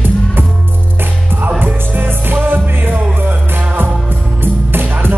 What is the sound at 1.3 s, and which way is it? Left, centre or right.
Music, right.